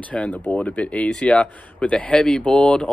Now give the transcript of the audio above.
Turn the board a bit easier. With a heavy board,